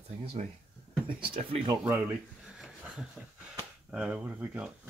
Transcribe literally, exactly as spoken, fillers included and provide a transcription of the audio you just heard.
Thing, isn't he? He's definitely not Roly. uh, what have we got?